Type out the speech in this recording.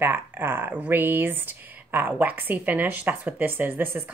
raised waxy finish. That's what this is. This is